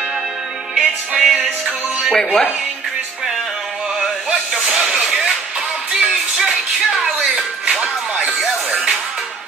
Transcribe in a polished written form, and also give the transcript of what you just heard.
It's way less cool than Wait, what? Chris Brown was. What the fuck again? I'm DJ Khaled. Why am I yelling?